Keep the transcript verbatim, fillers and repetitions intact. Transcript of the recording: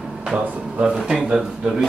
The, the, the thing, the, the reason.